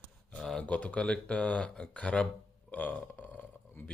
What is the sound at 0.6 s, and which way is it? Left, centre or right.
Speech, left.